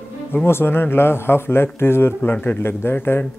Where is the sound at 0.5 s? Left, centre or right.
Left.